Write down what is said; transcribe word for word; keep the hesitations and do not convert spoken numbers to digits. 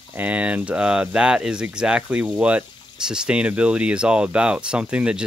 And uh, that is exactly what sustainability is all about. Something that just